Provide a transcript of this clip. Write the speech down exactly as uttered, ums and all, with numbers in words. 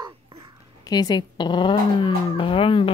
Can you say?